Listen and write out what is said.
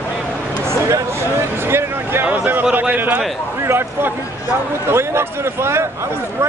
See that shit? Did you get it on camera? I was a foot away from it. Dude, I fucking... That was Were you next to the fire? I was right.